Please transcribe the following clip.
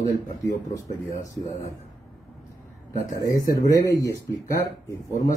Del Partido Prosperidad Ciudadana. Trataré de ser breve y explicar en forma